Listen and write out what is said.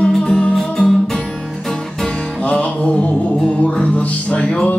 Амур достает.